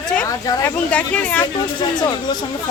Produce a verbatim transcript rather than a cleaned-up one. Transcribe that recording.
এবং দেখেন এত সুন্দর। এগুলোর সঙ্গে।